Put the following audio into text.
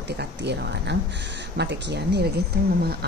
එකක් තියෙනවා නම් මට කියන්න. ඒ වගේම තමයි මම.